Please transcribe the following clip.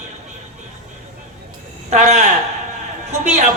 তারা খুবই।